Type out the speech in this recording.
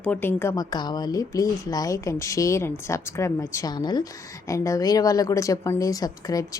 Support ఇంకా మాకు కావాలి. Please like and share and subscribe my channel. And వేరే వాళ్ళకు కూడా చెప్పండి సబ్స్క్రైబ్.